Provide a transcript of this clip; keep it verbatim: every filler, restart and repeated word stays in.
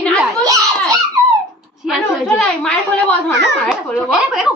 মায়ের কোলে বস, মায়ের কোলে বস।